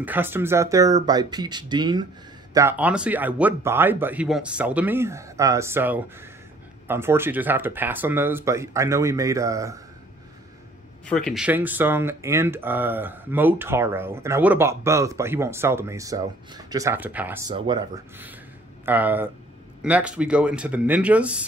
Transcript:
Customs out there by Peach Dean that honestly I would buy, but he won't sell to me. So unfortunately just have to pass on those. But I know he made a freaking Shang Tsung and Motaro, and I would have bought both, but he won't sell to me, so just have to pass, so whatever. Next we go into the ninjas.